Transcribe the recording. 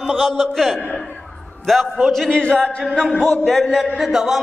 Olmaganligi ve Hoca Nizacim'nin bu devletni devam.